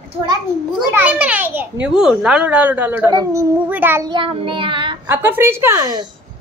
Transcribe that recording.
थोड़ा नींबू भी डाल बनाएंगे। नींबू डालो डालो डालो डालो। नींबू भी डाल दिया हमने यहाँ। आपका फ्रिज कहाँ है?